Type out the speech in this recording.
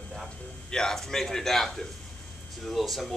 Adaptive? Yeah, I have to make it adaptive. See the little symbol?